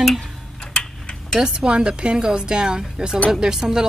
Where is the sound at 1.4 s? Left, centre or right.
Right.